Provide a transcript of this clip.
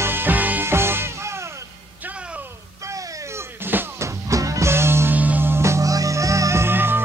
(no speech)